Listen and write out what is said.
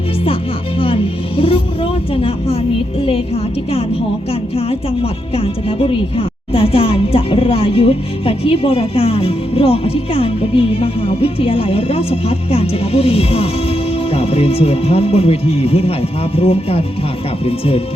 สหพันธ์ รุ่งโรจนพานิชเลขาธิการหอการค้าจังหวัดกาญจนบุรีค่ะอาจารย์จรายุทธปฏิบรการ รองอธิการบดีมหาวิทยาลัยราชภัฏกาญจนบุรีค่ะ กราบเรียนเชิญท่านบนเวทีเพื่อถ่ายภาพร่วมกันค่ะกราบเรียนเชิญ